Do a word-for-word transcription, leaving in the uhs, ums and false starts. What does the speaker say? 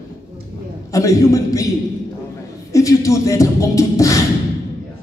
I'm a human being. If you do that, I'm going to die.